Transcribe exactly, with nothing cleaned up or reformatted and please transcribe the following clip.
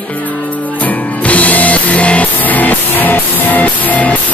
(no speech)